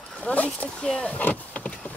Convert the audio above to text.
Robić takie.